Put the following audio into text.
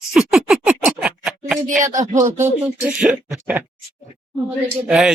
তুমি দিয়ে দাও। এই।